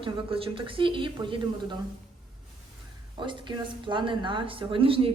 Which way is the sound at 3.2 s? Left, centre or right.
Centre.